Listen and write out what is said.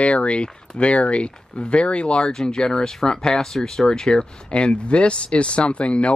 Very, very, very large and generous front pass-through storage here. And this is something no